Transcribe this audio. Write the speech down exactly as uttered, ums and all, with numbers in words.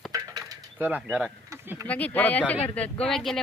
चला घरात. बघितलं, असे करतात गोव्यात गेले.